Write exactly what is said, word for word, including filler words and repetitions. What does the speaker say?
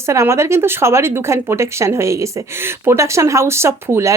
আমাদের কিন্তু সবারই দুখান প্রোটেকশান হয়ে গেছে, প্রোডাকশান হাউস সব ফুল। আর।